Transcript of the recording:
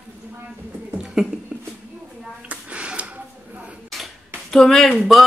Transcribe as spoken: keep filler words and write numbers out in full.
Tomei um banho.